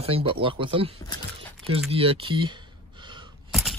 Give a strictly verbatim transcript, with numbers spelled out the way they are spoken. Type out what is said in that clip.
Nothing but luck with them. Here's the uh, key.